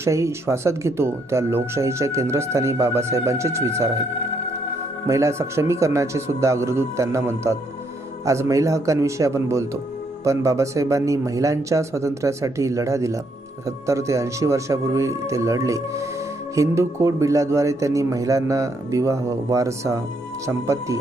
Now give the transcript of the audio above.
लोकशाही श्वासात घेतो त्या लोकशाहीच्या केंद्रस्थानी बाबासाहेबांचेच विचार आहेत. महिला सक्षमीकरणाचे सुद्धा अग्रदूत त्यांना म्हणतात. आज महिला हक्कांविषयी आपण बोलतो, पण बाबासाहेबांनी महिलांच्या स्वातंत्र्यासाठी लढा दिला. 70 ते 80 वर्षापूर्वी ते लढले. हिंदू कोड बिलाद्वारे त्यांनी महिलांना विवाह, वारसा, संपत्ती.